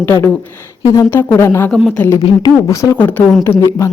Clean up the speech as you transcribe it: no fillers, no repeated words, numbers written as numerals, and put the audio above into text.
ఉంటాడు. ఇదంతా కూడా నాగమ్మ తల్లి వింటూ బుసలు కొడుతూ ఉంటుంది.